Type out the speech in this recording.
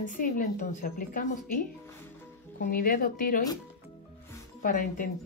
Sensible, entonces aplicamos y con mi dedo tiro y para intentar.